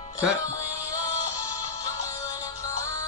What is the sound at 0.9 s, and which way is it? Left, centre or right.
Music, centre.